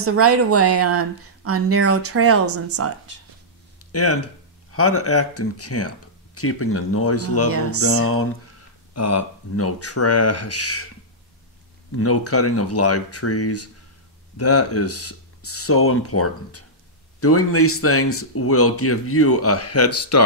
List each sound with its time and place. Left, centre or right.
0.0 s speech: right
3.9 s speech: left
7.5 s speech: right
8.9 s speech: left
11.9 s speech: left